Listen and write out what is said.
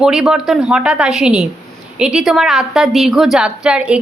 পরিবর্তন হঠাৎ আসেনি, এটি তোমার আত্মার দীর্ঘ যাত্রার।